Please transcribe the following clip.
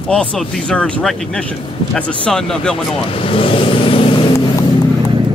Also deserves recognition as a son of Illinois.